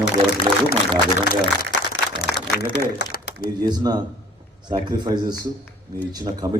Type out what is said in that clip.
దొరకలేదు మనకు ఆ విధంగా. ఎందుకంటే మీరు చేసిన సాక్రిఫైజెస్, మీరు ఇచ్చిన కమిట్.